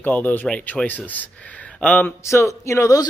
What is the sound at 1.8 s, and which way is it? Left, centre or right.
Speech, left.